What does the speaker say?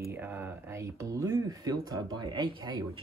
A blue filter by AK, which